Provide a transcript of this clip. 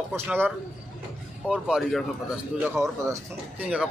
कुशनगर और पारीगढ़ में पदस्थ, 2 जगह और पदस्थ हूँ, 3 जगह।